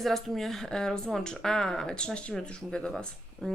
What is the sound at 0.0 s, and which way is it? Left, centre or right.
Speech, centre.